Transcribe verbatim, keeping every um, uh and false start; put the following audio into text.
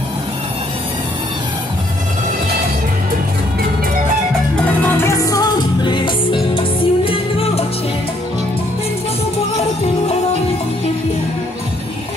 No te asombres si una noche entro a tu cuarto y nuevamente te.